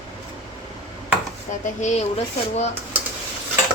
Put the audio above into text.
तर आता हे एवढं सर्व.